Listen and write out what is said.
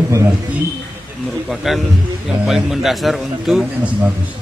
Berarti merupakan yang paling mendasar untuk.